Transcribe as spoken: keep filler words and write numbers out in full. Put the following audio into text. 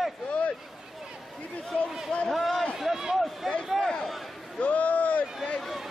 Good. Keep his shoulders flat. Nice. Let's go. Stay back. Good. Okay.